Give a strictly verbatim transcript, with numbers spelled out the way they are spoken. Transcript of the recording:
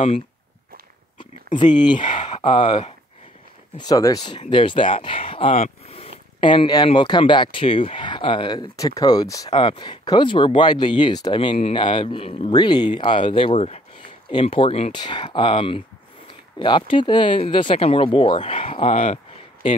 Um, the uh, so there's there's that. Uh, and and we'll come back to uh, to codes. Uh, codes were widely used. I mean, uh, really, uh, they were important um, up to the, the Second World War. Uh, in